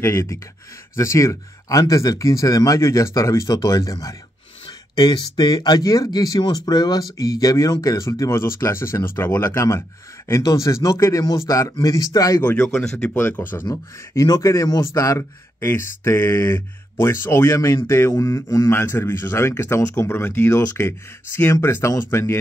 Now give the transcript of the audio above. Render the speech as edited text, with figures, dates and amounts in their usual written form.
Y ética. Es decir, antes del 15 de mayo ya estará visto todo el temario. Ayer ya hicimos pruebas y ya vieron que en las últimas dos clases se nos trabó la cámara. Entonces no queremos dar, me distraigo yo con ese tipo de cosas, ¿no? Y no queremos dar, pues obviamente un mal servicio. Saben que estamos comprometidos, que siempre estamos pendientes.